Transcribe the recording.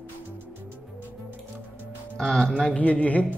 Na guia de